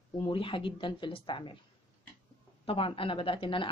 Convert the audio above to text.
ومريحه جدا في الاستعمال. طبعا أنا بدات ان أنا.